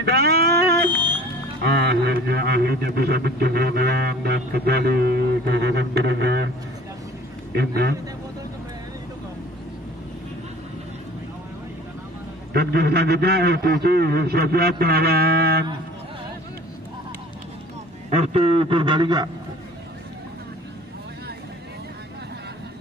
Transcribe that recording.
Dan akhirnya bisa menjebol gawang dan kembali kedudukan berubah imbang. Dan game selanjutnya RTC siap-siap melawan RT Purbalingga.